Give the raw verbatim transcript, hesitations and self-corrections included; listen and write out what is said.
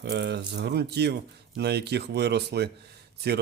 з ґрунтів, на яких виросли ці.